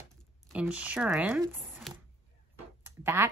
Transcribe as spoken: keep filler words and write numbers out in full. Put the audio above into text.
Insurance. That